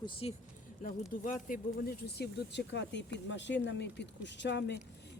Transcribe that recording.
Усіх нагодувати, бо вони ж усі будуть чекати і під машинами, і під кущами.